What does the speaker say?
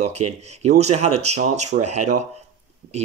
In. He also had a chance for a header. He